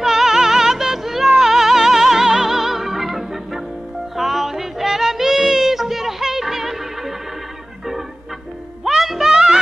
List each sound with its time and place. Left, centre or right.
0.0 s music: centre
8.8 s music: centre